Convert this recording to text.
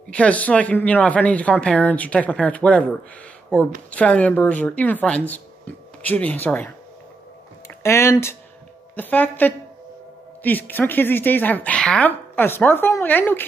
Because so I can, you know, if I need to call my parents or text my parents, whatever, or family members or even friends. Excuse me, sorry. And the fact that some kids these days have a smartphone, like I know